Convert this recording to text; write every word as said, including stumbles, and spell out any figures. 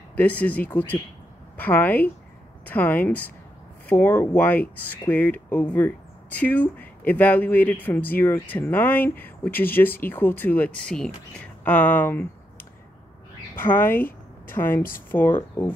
This is equal to pi times four y squared over two, evaluated from zero to nine, which is just equal to, let's see, um, pi times four over